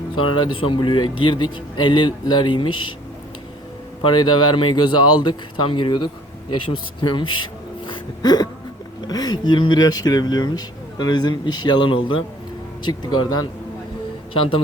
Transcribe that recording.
Sonra Radisson Blu'ya girdik. 50 lariymiş. Parayı da vermeyi göze aldık. Tam giriyorduk. Yaşımız tutmuyormuş. 21 yaş girebiliyormuş. Sonra bizim iş yalan oldu. Çıktık oradan. Çantamızı